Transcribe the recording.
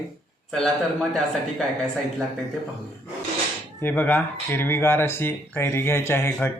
चला तर मग त्यासाठी काय काय साहित्य लागतंय ते पाहूया. हे बघा, हिरवीगार अशी कैरी घ्यायची आहे घट्ट.